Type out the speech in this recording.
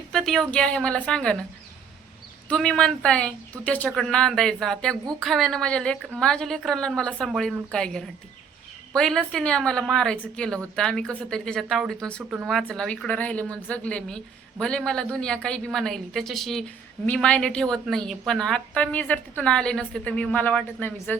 कितपत योग्य आहे मला सांगा ना. तुम्ही म्हणताय तू त्याच्याकडं नांदायचा, त्या गुखाव्यानं माझ्या लेकरांना मला सांभाळीन म्हणून काय गॅरंटी? पहिलंच त्यांनी आम्हाला मारायचं केलं होतं. आम्ही कसं तरी त्याच्या तावडीतून सुटून वाचला, इकडं राहिले म्हणून जगले मी. भले मला दुनिया काही बी म्हणायली, त्याच्याशी मी मायने ठेवत नाहीये, पण आता मी जर तिथून आले नसते तर मला वाटत नाही मी जग.